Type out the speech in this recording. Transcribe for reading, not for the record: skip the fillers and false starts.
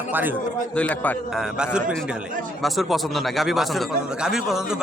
পারি হতো। 2 লাখ পার। হ্যাঁ, বাছুর প্রিন্ট হলে। বাছুর পছন্দ না, গাভী পছন্দ। গাভীর পছন্দ।